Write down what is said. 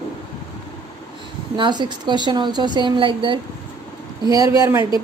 Now sixth question also same like that. Here we are multiplying.